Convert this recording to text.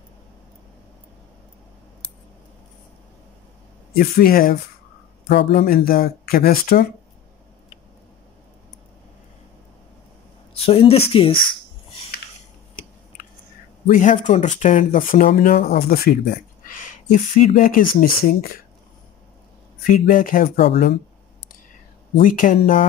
If we have problem in the capacitor, so in this case we have to understand the phenomena of the feedback. If feedback is missing, feedback have problem, we cannot.